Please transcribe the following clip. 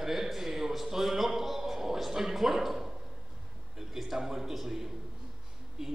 Creer que o estoy loco o estoy muerto. El que está muerto soy yo. Y